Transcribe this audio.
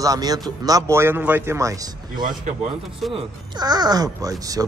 Vazamento na boia não vai ter mais. Eu acho que a boia não tá funcionando. Ah, rapaz do céu.